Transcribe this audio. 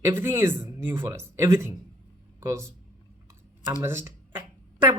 Everything is new for us, everything, because আমরা just একটা।